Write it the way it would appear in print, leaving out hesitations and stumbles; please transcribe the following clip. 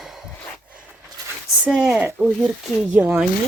Це огірки Яні.